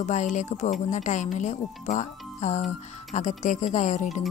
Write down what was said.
ദുബായിലേക്ക് പോകുന്ന ടൈമിൽ ഉപ്പ അകത്തേക്ക് കയറിയിരുന്നു.